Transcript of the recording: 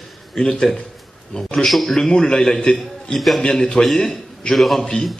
une tête. Donc le moule là, il a été hyper bien nettoyé, je le remplis.